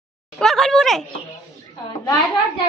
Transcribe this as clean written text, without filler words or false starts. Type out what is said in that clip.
ଖୋଲବୁ ରେ।